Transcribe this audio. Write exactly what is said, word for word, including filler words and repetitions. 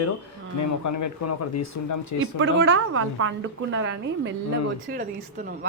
మేము ఒకరిని పెట్టుకొని ఒకరు తీస్తుంటాం, చేస్తుంటాం. ఇప్పుడు కూడా వాళ్ళు పండుకున్నారని మెల్లగా వచ్చి ఇక్కడ తీస్తున్నాం.